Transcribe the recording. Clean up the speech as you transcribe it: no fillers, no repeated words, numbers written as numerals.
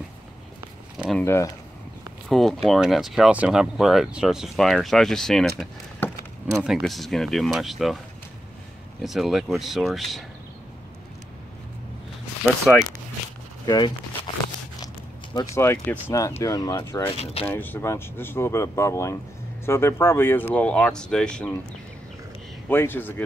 And pool chlorine, that's calcium hypochlorite, starts a fire. So I was just seeing if it, I don't think this is going to do much though. It's a liquid source. Looks like, okay. Looks like it's not doing much, right? Just a bunch, just a little bit of bubbling. So there probably is a little oxidation. Bleach is a good